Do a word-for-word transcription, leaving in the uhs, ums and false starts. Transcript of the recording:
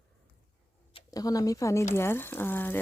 এখন আমি পানি দিয়ার আর।